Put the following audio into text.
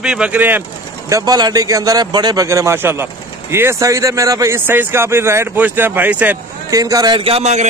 भी बकरे हैं, डबल हड्डी के अंदर है, बड़े बकरे माशाल्लाह। ये साइज है मेरा भाई, इस साइज का अभी रेट पूछते हैं भाई साहब कि इनका रेट क्या मांग रहे हैं।